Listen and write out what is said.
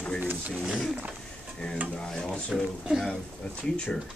Graduating senior, and I also have a teacher.